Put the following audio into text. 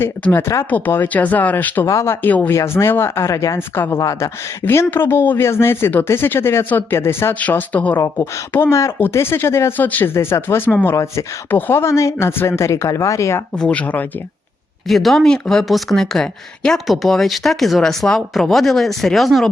Дмитра Поповича заарештувала і ув'язнила радянська влада. Він пробув у в'язниці до 1956 року, помер у 1968 році, похований на цвинтарі Кальварія в Ужгороді. Відомі випускники. Як Попович, так і Зореслав проводили серйозну роботу.